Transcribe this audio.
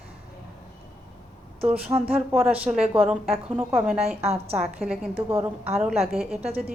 তো সন্ধ্যার পর আসলে গরম এখনও কমে নাই, আর চা খেলে কিন্তু গরম আরও লাগে। এটা যদি